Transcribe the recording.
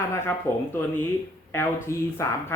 นะครับผมตัวนี้ LT